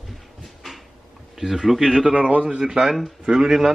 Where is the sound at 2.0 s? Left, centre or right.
Right.